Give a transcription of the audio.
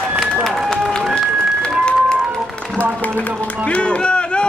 Park önünde bulunan grup.